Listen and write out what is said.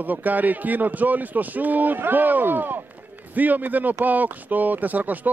Δοκάρι εκείνο, Τζόλης στο σουτ, γκολ! 2-0 ο ΠΑΟΚ στο 40.